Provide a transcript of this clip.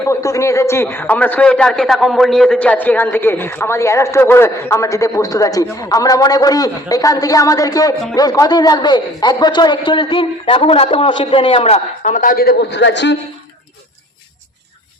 প্রস্তুত নিয়ে এসেছি, আমরা সোয়েটার, কেতা কম্বল নিয়ে এসেছি আজকে এখান থেকে। আমাদের অ্যারেস্ট করে আমরা যেতে প্রস্তুত আছি। আমরা মনে করি এখান থেকে আমাদেরকে বেশ কদিন রাখবে, 1 বছর 41 দিন রাখুন, হাতে কোনো অসুবিধা নেই, আমরা তাও যেতে প্রস্তুত আছি।